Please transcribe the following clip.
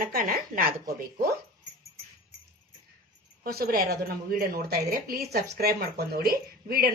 ತನಕನ ನಾದ್ಕೋಬೇಕು. ಹೊಸಬ್ರು ಯಾರಾದರೂ ನಮ್ಮ ವಿಡಿಯೋ ನೋಡ್ತಾ ಇದ್ರೆ ಪ್ಲೀಸ್ ಸಬ್ಸ್ಕ್ರೈಬ್ ಮಾಡ್ಕೊಂಡು ನೋಡಿ ವಿಡಿಯೋ.